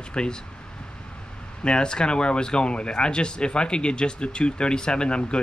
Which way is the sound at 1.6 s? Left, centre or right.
Left.